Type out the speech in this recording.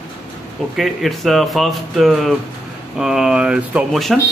Okay, it's a fast stop motion.